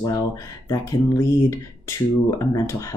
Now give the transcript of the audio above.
Well that can lead to a mental health.